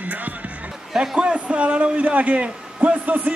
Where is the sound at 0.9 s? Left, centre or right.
Centre.